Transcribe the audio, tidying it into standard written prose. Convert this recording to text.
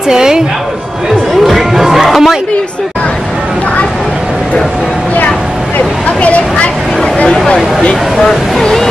Do. I might. Yeah. Okay, there's ice cream.